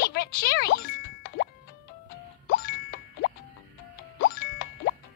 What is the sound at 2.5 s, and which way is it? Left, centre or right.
Music, left.